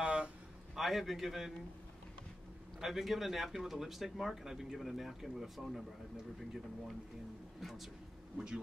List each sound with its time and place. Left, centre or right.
0.0 s a sound: right
0.7 s speech: centre
2.8 s speech: centre
7.6 s speech: centre